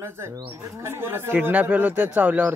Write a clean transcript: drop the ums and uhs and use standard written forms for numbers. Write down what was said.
Kidnap fail होते चावल्यावर.